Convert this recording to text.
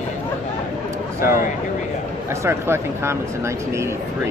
So I started collecting comics in 1983.